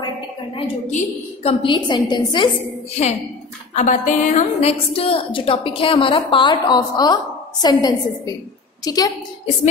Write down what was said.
करना है जो कि कंप्लीट सेंटेंसेस हैं। अब आते हैं हम नेक्स्ट जो टॉपिक है हमारा part of a sentences पे, ठीक है। इसमें।